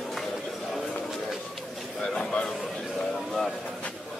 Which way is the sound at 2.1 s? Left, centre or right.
Left.